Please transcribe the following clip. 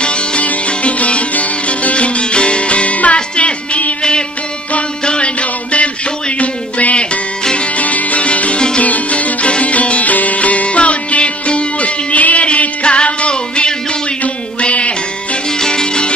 Mas tre fmive ku po më dojno me mshu juve. Po dikush njerit ka mo vilnu juve.